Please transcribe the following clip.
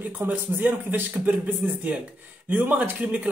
E-commerce مزيان وكيفاش تكبر ال business ديالك. اليوم غنتكلم لك.